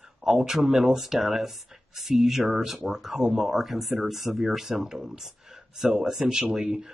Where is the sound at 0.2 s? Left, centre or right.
Centre.